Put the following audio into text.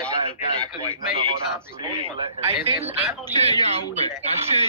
Guys, I think I don't even y'all what. I tell